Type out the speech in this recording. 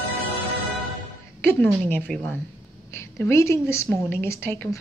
Good morning, everyone. The reading this morning is taken